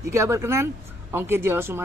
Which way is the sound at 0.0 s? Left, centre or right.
Centre.